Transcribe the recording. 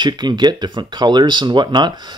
You can get different colors and whatnot.